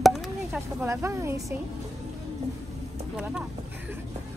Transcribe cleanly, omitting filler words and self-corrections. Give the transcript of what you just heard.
Gente, acho que eu vou levar esse, hein? Vou levar.